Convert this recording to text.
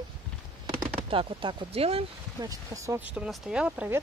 Так, вот так вот делаем. Значит, на солнце, чтобы она стояла, проветривалась.